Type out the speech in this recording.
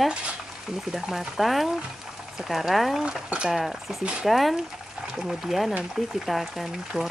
Ini sudah matang. Sekarang kita sisihkan, kemudian nanti kita akan goreng.